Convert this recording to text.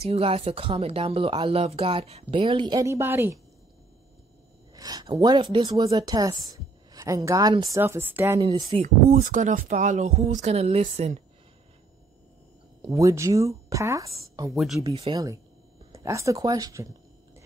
You guys to comment down below, I love God. Barely anybody. What if this was a test and God himself is standing to see who's going to follow, who's going to listen? Would you pass or would you be failing? That's the question.